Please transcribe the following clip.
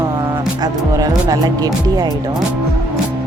அது ஓரளவு நல்லா கெட்டியாகிடும்.